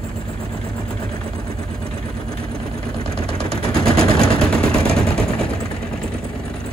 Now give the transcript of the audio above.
(no speech)